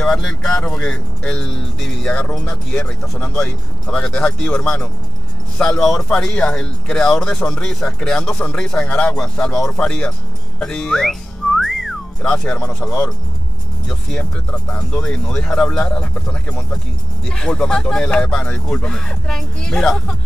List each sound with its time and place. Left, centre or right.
0.0 s speech: centre
2.1 s speech: left
10.6 s whistling: centre
12.2 s speech: centre